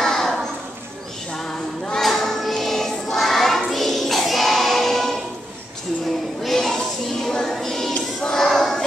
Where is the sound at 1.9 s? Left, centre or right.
Centre.